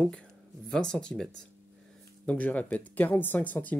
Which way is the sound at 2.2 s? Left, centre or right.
Left.